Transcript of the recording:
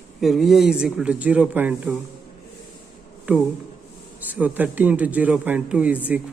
Where VI is equal to 0.2, so 30 into 0.2 is equal.